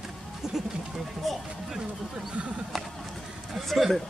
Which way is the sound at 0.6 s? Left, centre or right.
Centre.